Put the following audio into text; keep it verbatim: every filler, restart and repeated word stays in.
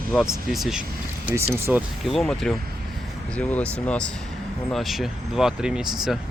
двадцять тисяч вісімсот кілометрів. З'явилась у нас вона ще два-три місяці.